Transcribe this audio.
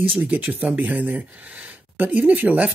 Easily get your thumb behind there. But even if you're left